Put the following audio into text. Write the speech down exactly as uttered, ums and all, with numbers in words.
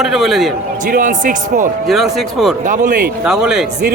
একটু বলে দিন। Zero one six four zero six four double eight double eight. Zero.